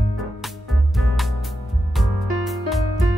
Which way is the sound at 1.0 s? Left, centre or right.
Centre.